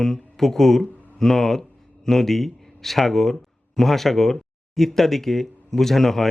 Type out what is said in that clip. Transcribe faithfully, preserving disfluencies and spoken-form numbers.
পুকুর, নদ, নদী, সাগর, মহাসাগর ইত্যাদিকে বোঝানো হয়।